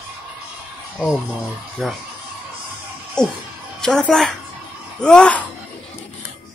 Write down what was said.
Oh my god. Oh, Shadow Flare! Ah!